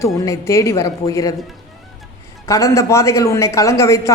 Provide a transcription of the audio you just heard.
உன்னை தேடி வரப்போகிறது. கடந்த பாதைகள் உன்னை கலங்க வைத்தால்.